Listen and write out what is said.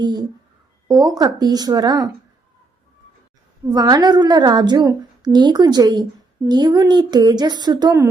ఓ కపీశ్వర, వానరుల రాజు, నీకు జై. నీవు నీ తేజస్సుతో.